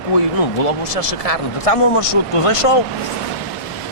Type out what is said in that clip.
І, ну, було б все шикарно. Так само в маршрутку зайшов.